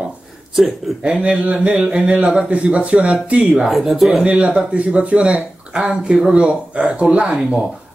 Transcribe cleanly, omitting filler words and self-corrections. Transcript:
Sì. È nella partecipazione attiva, è nella partecipazione anche proprio con l'animo.